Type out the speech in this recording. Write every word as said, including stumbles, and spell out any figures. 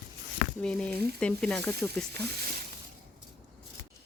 ఇవి నేను తెంపినాక చూపిస్తా.